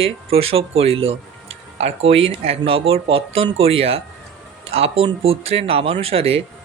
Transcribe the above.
প্রসব করিল। আর কয়িন এক নগর পত্তন করিয়া আপন পুত্রের নামানুসারে।